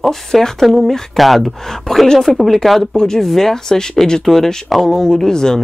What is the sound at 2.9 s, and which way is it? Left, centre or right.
Speech, centre.